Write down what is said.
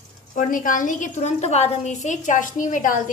और निकालने के तुरंत बाद हम इसे चाशनी में डाल दें।